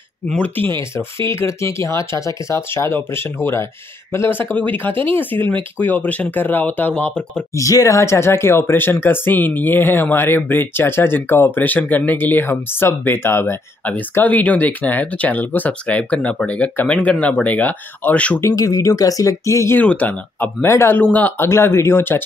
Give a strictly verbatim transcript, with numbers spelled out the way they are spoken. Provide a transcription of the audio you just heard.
मुड़ती हैं इस तरफ, फील करती हैं कि हाँ चाचा के साथ शायद ऑपरेशन हो रहा है। मतलब ऐसा कभी कभी दिखाते नहीं है सीरियल में कि कोई ऑपरेशन कर रहा होता है और वहां पर, पर ये रहा चाचा के ऑपरेशन का सीन। ये है हमारे ब्रिज चाचा जिनका ऑपरेशन करने के लिए हम सब बेताब हैं। अब इसका वीडियो देखना है तो चैनल को सब्सक्राइब करना पड़ेगा, कमेंट करना पड़ेगा और शूटिंग की वीडियो कैसी लगती है ये बताना। अब मैं डालूंगा अगला वीडियो चाचा।